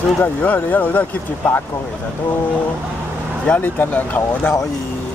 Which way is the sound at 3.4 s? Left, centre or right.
Left.